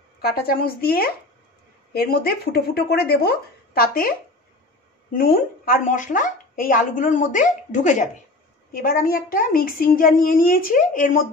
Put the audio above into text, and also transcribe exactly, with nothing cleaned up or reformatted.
কাঁটা চামচ দিয়ে এর মধ্যে ফুটো ফুটো করে দেব, তাতে নুন আর মশলা এই আলুগুলোর মধ্যে ঢুকে যাবে। এবার আমি একটা মিক্সিং জার নিয়ে নিয়েছি, এর মধ্যে।